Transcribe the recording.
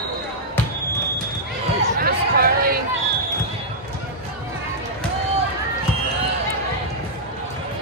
Nice, Carly.